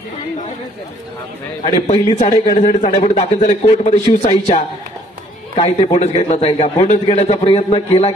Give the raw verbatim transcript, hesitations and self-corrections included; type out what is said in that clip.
आणि पहिली चढाई करण्यासाठी चढाईपुढे दाखल झाले कोर्टमध्ये शिवसाईच्या. काही ते बोनस घेतला जाईल का? बोनस घेण्याचा प्रयत्न केला.